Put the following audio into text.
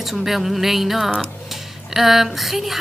بمونه اینا خیلی.